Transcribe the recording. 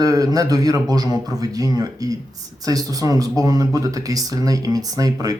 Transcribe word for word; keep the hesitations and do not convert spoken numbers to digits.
Недовіра Божому провидінню, і цей стосунок з Богом не буде такий сильний і міцний, про